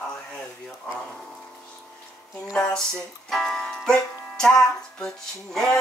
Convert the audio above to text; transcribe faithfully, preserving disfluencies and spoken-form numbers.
I have your arms. And I said, break ties, but you never.